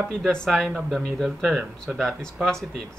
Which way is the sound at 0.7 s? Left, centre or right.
Centre.